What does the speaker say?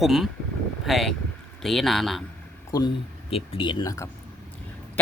ผมแพงเสนานามคุณเก็บเหรียญนะครับ